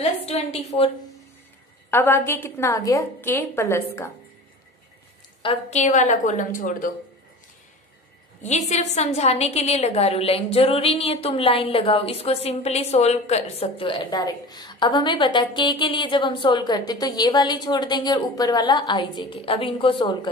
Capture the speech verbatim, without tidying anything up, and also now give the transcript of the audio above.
Plus twenty four. अब आगे कितना आ गया के प्लस का। अब के वाला कॉलम छोड़ दो, ये सिर्फ समझाने के लिए लगा रही हूँ लाइन, जरूरी नहीं है तुम लाइन लगाओ, इसको सिंपली सोल्व कर सकते हो डायरेक्ट। अब हमें पता है के के लिए जब हम सोल्व करते तो ये वाली छोड़ देंगे और ऊपर वाला आई जे के। अब इनको सोल्व कर।